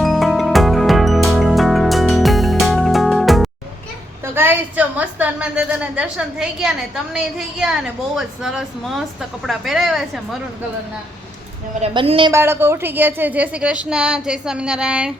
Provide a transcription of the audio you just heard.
તો ગાઈસ, જો મસ્ત હનુમાન દાદાના દર્શન થઈ ગયા ને તમને થઈ ગયા અને બહુ જ સરસ મસ્ત કપડાં પહેરાવ્યા છે મરૂન કલરના. ને અમારા બંને બાળકો ઉઠી ગયા છે. જય શ્રી કૃષ્ણ, જય સ્વામિનારાયણ.